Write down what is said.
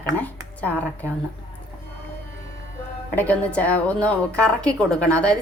ചാറൊക്കെ ഒന്ന് ഇടയ്ക്കൊന്ന് ഒന്ന് കറക്കി കൊടുക്കണം. അതായത്.